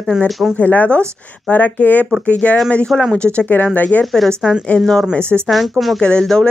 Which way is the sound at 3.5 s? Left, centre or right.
Left.